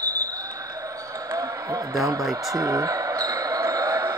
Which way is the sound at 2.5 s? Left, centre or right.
Right.